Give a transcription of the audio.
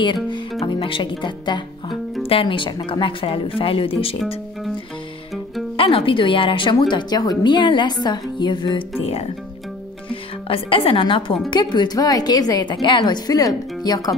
Ami megsegítette a terméseknek a megfelelő fejlődését. E nap időjárása mutatja, hogy milyen lesz a jövő tél. Az ezen a napon köpült vaj, képzeljétek el, hogy Fülöp Jakab.